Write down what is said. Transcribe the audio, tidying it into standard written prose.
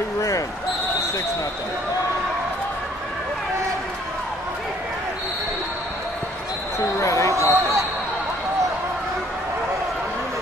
Red, 6-0. 2 red, 8-0.